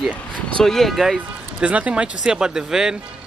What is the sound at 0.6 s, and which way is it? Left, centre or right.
Speech, centre.